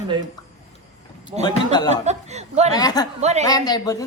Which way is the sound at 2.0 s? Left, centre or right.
Right.